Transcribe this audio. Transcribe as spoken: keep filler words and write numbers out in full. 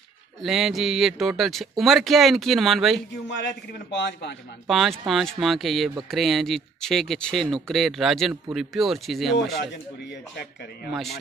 लें जी, ये टोटल छः। उम्र क्या है इनकी नुमान भाई? इनकी उम्र है तकरीबन पाँच पाँच माह। पाँच पाँच माह के ये बकरे हैं जी, छः के छः नुकरे, राजनपुरी प्योर चीज़ें हैं। राजनपुरी है, चेक करें। माशा।